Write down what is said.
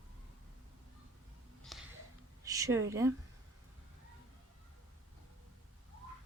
Şöyle.